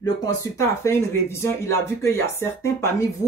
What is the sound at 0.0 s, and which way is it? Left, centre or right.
Speech, centre.